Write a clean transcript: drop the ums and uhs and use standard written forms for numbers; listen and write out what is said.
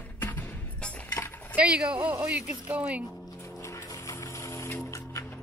There you go. Oh, it's going.